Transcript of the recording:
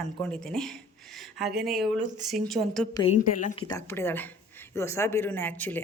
ಅಂದ್ಕೊಂಡಿದ್ದೀನಿ. ಹಾಗೆಯೇ ಇವಳು ಸಿಂಚು ಅಂತೂ ಪೇಂಟ್ ಎಲ್ಲ ಕಿತ್ತಾಕ್ಬಿಟ್ಟಿದ್ದಾಳೆ. ಇದು ಹೊಸ ಬೀರುನೇ ಆ್ಯಕ್ಚುಲಿ.